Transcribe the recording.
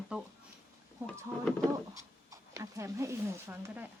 โต๊ะ 6 ช้อนโต๊ะ อ่ะแถมให้อีก1 ช้อนก็ได้